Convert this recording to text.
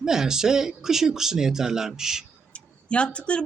Meğerse kış uykusuna yatarlarmış. Yattıkları.